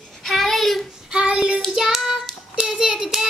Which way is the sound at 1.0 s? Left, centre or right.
Right.